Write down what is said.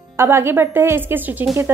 अब आगे बढ़ते हैं इसकी स्टिचिंग की तरफ।